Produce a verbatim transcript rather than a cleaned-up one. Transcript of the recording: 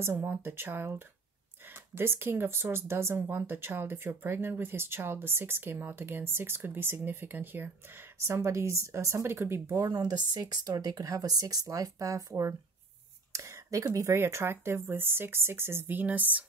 Want the child. This King of Swords doesn't want the child. If you're pregnant with his child, the six came out again. Six could be significant here. Somebody's uh, somebody could be born on the sixth, or they could have a sixth life path, or they could be very attractive with six. Six is Venus.